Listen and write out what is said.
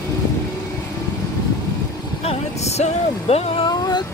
At sa bawat